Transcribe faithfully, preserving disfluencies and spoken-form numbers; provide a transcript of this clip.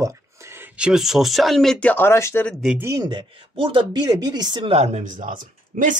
Var. Şimdi sosyal medya araçları dediğinde burada birebir isim vermemiz lazım. Mesela